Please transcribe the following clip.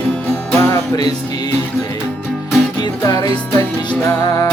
В апрельский день гитарой стать мечтать.